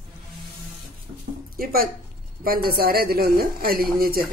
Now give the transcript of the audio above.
ഈ പഞ്ചസാര ഇതിലൊന്ന് അലിഞ്ഞ് ചേരണം.